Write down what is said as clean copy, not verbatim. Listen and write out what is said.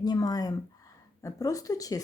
Піднімаємо просто.